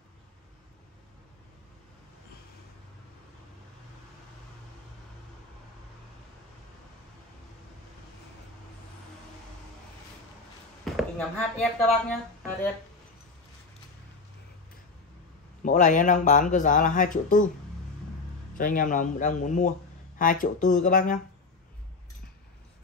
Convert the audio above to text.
Ngắm HS các bác nhé, HS. Mẫu này em đang bán có giá là 2,4 triệu cho anh em nào đang muốn mua, 2,4 triệu các bác nhé.